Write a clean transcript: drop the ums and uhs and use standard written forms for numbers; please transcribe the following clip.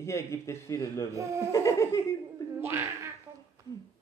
Hier gibt es viele Löwen.